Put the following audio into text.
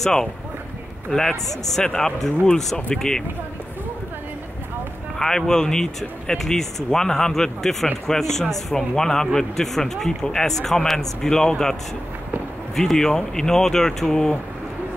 So, let's set up the rules of the game. I will need at least 100 different questions from 100 different people as comments below that video in order to